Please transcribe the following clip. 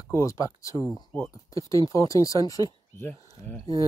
Goes back to, what, the 15th, 14th century? Is it? Yeah. Yeah.